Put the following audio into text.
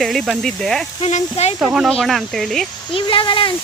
ಹೇಳಿ ಬಂದಿದ್ದೆ, ತಗೊಂಡೋಗೋಣ ಅಂತೇಳಿ. ಈ ವ್ಲಾಗಲ್ಲ.